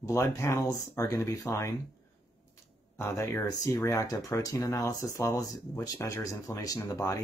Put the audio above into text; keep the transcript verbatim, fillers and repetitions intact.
Blood panels are gonna be fine. Uh, that your C-reactive protein analysis levels, which measures inflammation in the body,